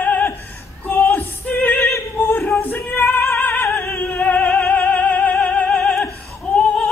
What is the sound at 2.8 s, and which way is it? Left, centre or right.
Music, left.